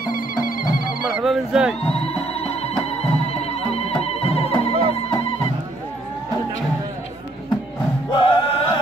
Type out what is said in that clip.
مرحبا بن زايد.